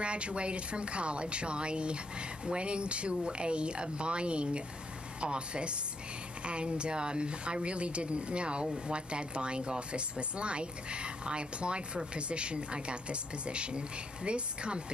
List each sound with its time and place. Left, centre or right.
0.0 s speech: right